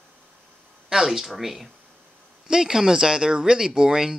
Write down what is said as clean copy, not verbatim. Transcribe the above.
At least for me. They come as either really boring,